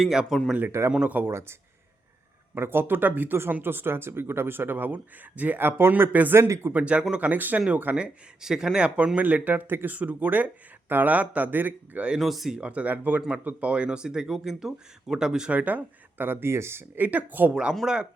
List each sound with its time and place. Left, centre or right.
0.0 s speech: centre
0.9 s speech: right
1.3 s speech: right
2.6 s speech: right
6.5 s speech: right
6.7 s speech: centre
7.2 s speech: right
7.9 s speech: centre; by 12.0 s right
12.2 s speech: centre
12.5 s speech: right
15.5 s speech: right
17.5 s speech: centre